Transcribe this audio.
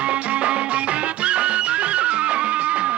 (no speech)